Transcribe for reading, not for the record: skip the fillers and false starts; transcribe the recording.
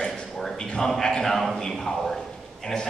Credit score, become economically empowered, and